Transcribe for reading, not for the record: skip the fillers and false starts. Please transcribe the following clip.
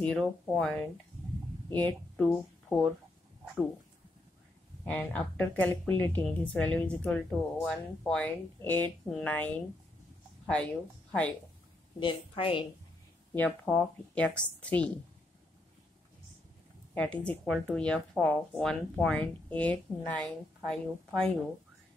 0.8242, and after calculating, this value is equal to 1.8955. Then find f of x3, that is equal to f of 1.8955.